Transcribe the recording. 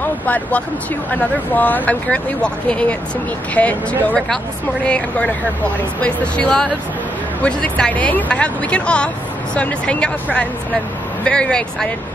But welcome to another vlog. I'm currently walking to meet Kit to go work out this morning. I'm going to her Pilates place that she loves, which is exciting. I have the weekend off, so I'm just hanging out with friends and I'm very, very excited.